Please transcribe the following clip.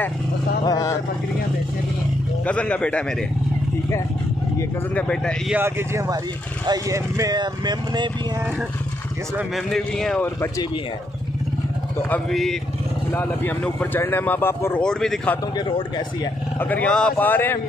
बकरियां बेचने भी हैं। कज़न का बेटा है मेरे, ठीक है, ये कज़न का बेटा है। ये आगे जी हमारी ये मेमने भी हैं, इसमें मेमने भी हैं और बच्चे भी हैं। तो अभी फ़िलहाल अभी हमने ऊपर चढ़ना है। मैं अब आपको रोड भी दिखाता हूँ कि रोड कैसी है। अगर यहाँ आप आ रहे हैं।